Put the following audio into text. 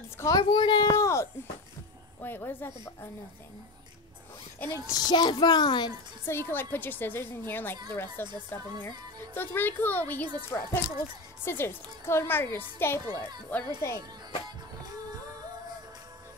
This cardboard out. Wait, what is that? Oh, nothing. And a chevron. So you can like put your scissors in here and like the rest of the stuff in here. So it's really cool. We use this for our pencils, scissors, colored markers, stapler, whatever thing.